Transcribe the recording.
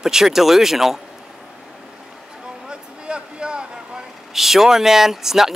But you're delusional. It's going right to the FBI there, buddy. Sure, man. It's not.